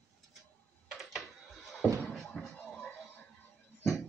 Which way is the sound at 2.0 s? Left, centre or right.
Centre.